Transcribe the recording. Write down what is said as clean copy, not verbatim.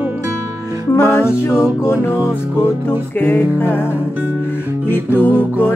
Mas yo conozco tus quejas y tu corazón.